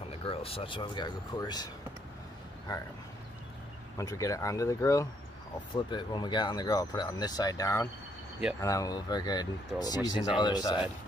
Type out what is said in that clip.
On the grill, so that's why we got to go coarse. All right. Once we get it onto the grill, I'll flip it when we get it on the grill. I'll put it on this side down. Yep. And then we'll very good Throw a little more seasoning on the season the other side.